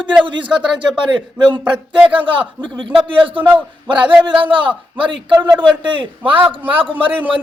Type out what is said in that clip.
అభివృద్ధిలోకి తీసుకొస్తారని చెప్పని మేము ప్రత్యేకంగా మీకు విజ్ఞప్తి చేస్తున్నాం. మరి అదేవిధంగా మరి ఇక్కడ ఉన్నటువంటి మాకు మరి.